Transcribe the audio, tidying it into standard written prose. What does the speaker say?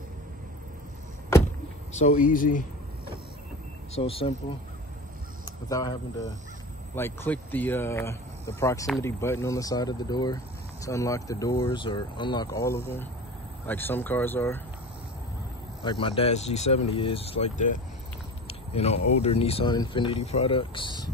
So easy, so simple, without having to like click the proximity button on the side of the door to unlock the doors or unlock all of them, like some cars are. Like my dad's G70 is, it's like that. You know, older Nissan Infiniti products.